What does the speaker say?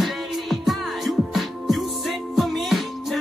You sent for me.